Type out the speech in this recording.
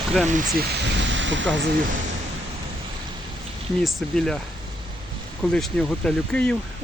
Кременці показую місце біля колишнього готелю «Київ».